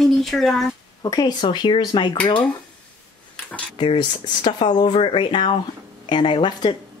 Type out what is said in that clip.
Cleaning shirt on. Okay, so here's my grill. There's stuff all over it right now, and I left it.